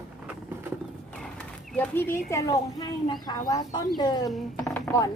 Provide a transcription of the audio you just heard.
เดี๋ยวพี่วิจะลงให้นะคะว่าต้นเดิมก่อน